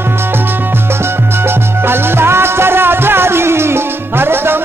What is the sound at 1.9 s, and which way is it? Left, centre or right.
Music, right.